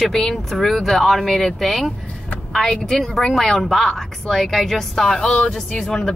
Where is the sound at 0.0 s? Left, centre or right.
Centre.